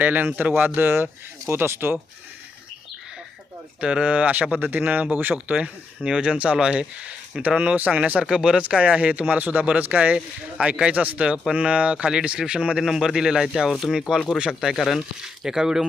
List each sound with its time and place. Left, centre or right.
0.0 s speech: right
0.3 s speech: right
0.8 s speech: right
1.5 s speech: right
3.8 s speech: right
4.1 s speech: right
4.6 s speech: right
6.0 s speech: centre
7.9 s speech: right
8.2 s speech: centre
8.5 s speech: right
12.8 s speech: centre
14.3 s speech: right
14.7 s speech: centre